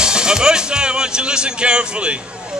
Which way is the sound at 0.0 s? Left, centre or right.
Centre.